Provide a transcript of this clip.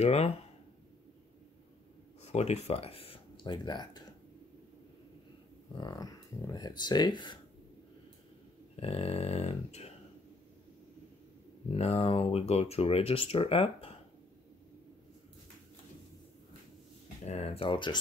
0, 45, like that. I'm gonna hit save, and now we go to register app, and I'll just